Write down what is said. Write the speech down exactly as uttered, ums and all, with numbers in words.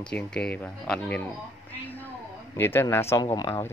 ជាងគេបាទអត់មាននិយាយទៅណាសុំកុំឲ្យ។